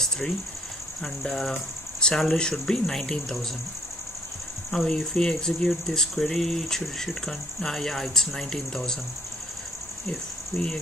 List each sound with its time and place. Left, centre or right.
1.0 s speech: centre
4.6 s speech: centre
10.0 s speech: centre